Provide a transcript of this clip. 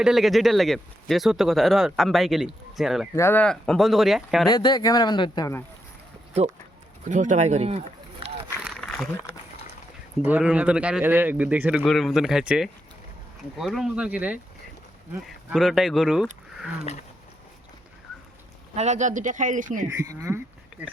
যেটা লাগে, যেটা লাগে, যেটা সত্য কথা। আমি বাইক এলি সিঙ্গারাগুলা। দাদা। বন্ধ করি, হ্যাঁ, ক্যামেরা। দে দে, ক্যামেরা বন্ধ করতে হবে না। তো সসটা বাই করি। গরুর মতন দেখছেন, গরুর মতন খাচ্ছে। গরুর মতন কি রে? পুরোটাই গরু। হ্যালো, যা দুটা খাইলিস নি।